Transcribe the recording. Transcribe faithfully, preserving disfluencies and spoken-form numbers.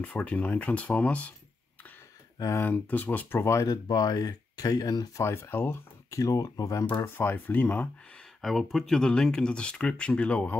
forty-nine transformers, and this was provided by K N five L, Kilo November five Lima. I will put you the link in the description below.